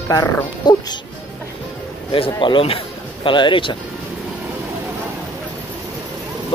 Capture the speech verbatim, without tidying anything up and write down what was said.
Perro. Ups. Eso, paloma. Para la derecha.